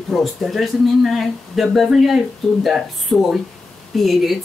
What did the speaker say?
Просто разминают, добавляют туда соль, перец.